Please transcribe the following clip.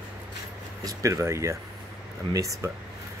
It's a bit of a myth, but